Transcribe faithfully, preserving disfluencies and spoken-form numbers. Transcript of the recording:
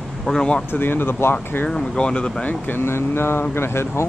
We're gonna walk to the end of the block here, and we go into the bank, and then uh, I'm gonna head home.